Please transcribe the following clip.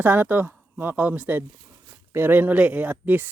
Sana to mga ka-homestead. Pero yun uli, eh, at least.